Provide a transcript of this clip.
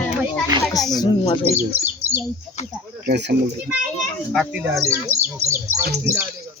काय समजलं?